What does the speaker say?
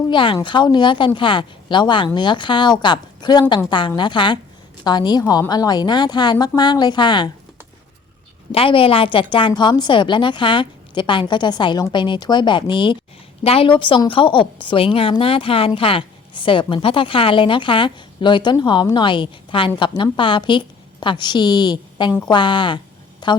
ทุกอย่างเข้าเนื้อกันค่ะ ระหว่างเนื้อข้าวกับเครื่องต่างๆนะคะ ตอนนี้หอมอร่อยน่าทานมากๆเลยค่ะ ได้เวลาจัดจานพร้อมเสิร์ฟแล้วนะคะ เจ๊ปานก็จะใส่ลงไปในถ้วยแบบนี้ ได้รูปทรงข้าวอบสวยงามน่าทานค่ะ เสิร์ฟเหมือนภัตตาคารเลยนะคะโรยต้นหอมหน่อย ทานกับน้ำปลาพริก ผักชี แตงกวา เท่า